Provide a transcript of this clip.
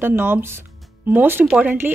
the knobs. Most importantly,